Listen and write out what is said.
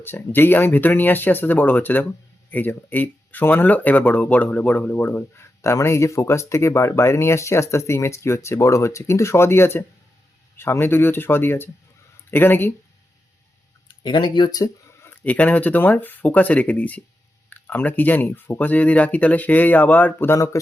যেই আমি ভেতরে নিয়ে আসছি, আস্তে আস্তে বড় হচ্ছে। দেখো, এই যে এই সমান হলো, এবার বড় বড় হলো, বড় হলো, বড় হলো। তার মানে এই যে ফোকাস থেকে বাইরে নিয়ে আসছি, আস্তে আস্তে ইমেজ কি হচ্ছে? বড় হচ্ছে। কিন্তু সদই আছে, সামনে তৈরি হচ্ছে, সদই আছে। এখানে কি হচ্ছে? এখানে হচ্ছে তোমার ফোকাসে রেখে দিয়েছি। আমরা কি জানি, ফোকাসে যদি রাখি তাহলে সেই আবার প্রধান অক্ষের।